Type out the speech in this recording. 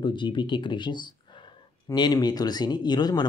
To GBK creations. నేను మీ తులసిని. ఈరోజు మనం